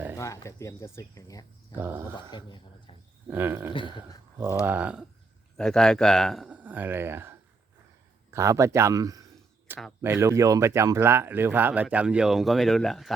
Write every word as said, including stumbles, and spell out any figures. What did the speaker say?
ก็อาจจะเตรียมจะสึกอย่างเงี้ย ก็ ผมก็บอกแค่นี้ครับอาจารย์ เออเพราะว่า คล้ายๆกับอะไรอะ ขาประจำ ครับ ไม่รู้โยมประจำพระ หรือพระประจำโยมก็ไม่รู้ละ